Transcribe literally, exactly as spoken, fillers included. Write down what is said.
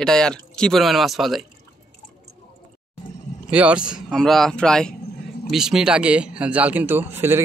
এটাই আর কি পরিমাণে মাছ পাওয়া যায়। ভিউয়ার্স, আমরা প্রায় বিশ মিনিট আগে জাল কিন্তু ফেলে।